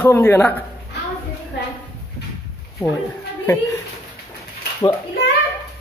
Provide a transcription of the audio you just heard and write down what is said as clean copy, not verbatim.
Không gì nè. Ôi.